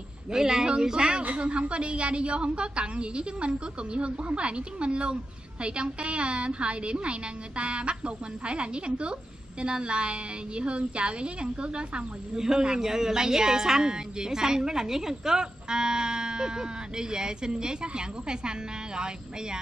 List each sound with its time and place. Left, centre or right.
0.3 s a woman's voice: right
1.4 s a woman's voice: right
12.4 s a woman's voice: centre